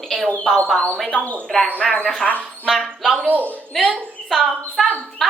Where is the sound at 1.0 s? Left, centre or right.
Left.